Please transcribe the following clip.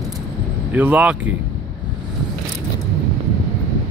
You're lucky.